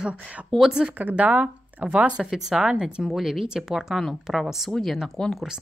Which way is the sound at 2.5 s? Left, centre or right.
Right.